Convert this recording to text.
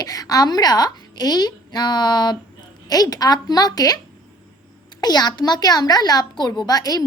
আমরা এই আত্মাকে আমরা লাভ করব বা এই।